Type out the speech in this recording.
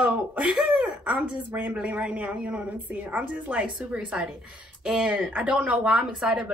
So I'm just rambling right now, you know what I'm saying? I'm just like super excited, and I don't know why I'm excited, but